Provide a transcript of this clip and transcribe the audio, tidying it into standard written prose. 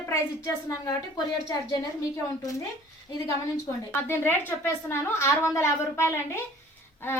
Price ఇచ్చేస్తున్నాను కాబట్టి courier charge అనేది మీకే ఉంటుంది, ఇది గమనించుకోండి. దీని రేట్ చెప్పేస్తున్నాను, 650 రూపాయలు అండి.